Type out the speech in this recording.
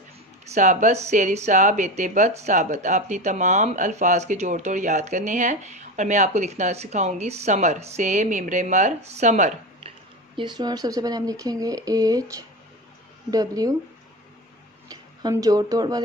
साबत, सेरिफ सा बेते बत साबत। आपने तमाम अल्फाज के जोड़ तोड़ याद करने हैं और मैं आपको लिखना सिखाऊंगी। समर, से मिमरे मर, समर। जी स्टूडेंट, सबसे पहले हम लिखेंगे HW। हम जोड़ तोड़ वाले।